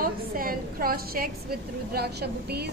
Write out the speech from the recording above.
And cross checks with Rudraksha booties.